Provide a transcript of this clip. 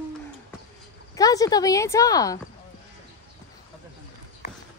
कहाँ चाहिँ तपाईँ यहीँ छ?